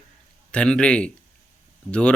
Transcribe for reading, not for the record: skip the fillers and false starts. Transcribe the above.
తండ్రి దూరం.